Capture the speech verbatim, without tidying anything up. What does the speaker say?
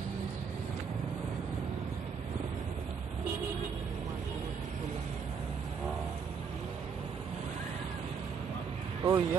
Oh iya.